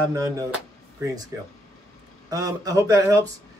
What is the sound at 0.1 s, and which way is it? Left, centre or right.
Speech, centre.